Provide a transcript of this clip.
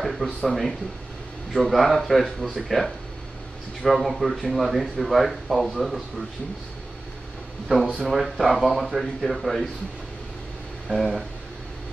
Aquele processamento, jogar na thread que você quer. Se tiver alguma coroutine lá dentro, ele vai pausando as coroutines. Então você não vai travar uma thread inteira para isso.